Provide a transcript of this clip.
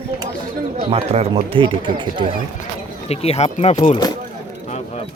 মাত্রার মধ্যেই রেখে খেতে হয়। এটা কি হাফ না ফুল?